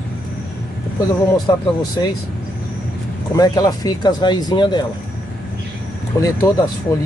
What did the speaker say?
Depois eu vou mostrar para vocês como é que ela fica, as raizinhas dela. Colher todas as folhinhas.